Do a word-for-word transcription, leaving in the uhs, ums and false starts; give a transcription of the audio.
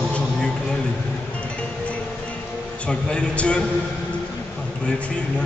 On the ukulele. So I played it to him. I play it for you now.